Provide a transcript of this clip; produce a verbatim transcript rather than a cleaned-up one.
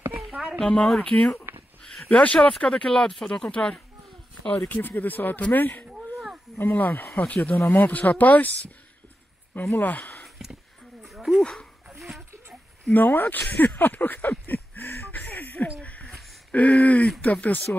Na mão, Eriquinho. Deixa ela ficar daquele lado, Fadão, ao contrário. Ó, o Eriquinho fica desse lado também. Vamos lá. Aqui, dando a mão pros rapazes. Vamos lá. Uh. Não é aqui, olha o caminho. Eita, pessoal.